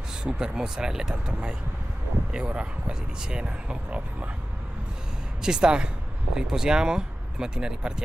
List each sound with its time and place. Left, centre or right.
0.2 s speech: centre
5.4 s speech: centre